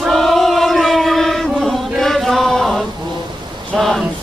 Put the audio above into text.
손을 굳게 잡고.